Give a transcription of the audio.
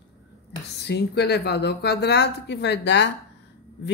5 elevado ao quadrado, que vai dar